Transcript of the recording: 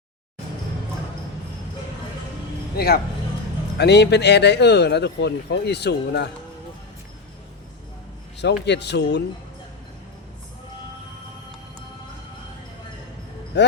นี่ครับ อันนี้เป็น air dryer นะทุกคนของอีซูนะ 270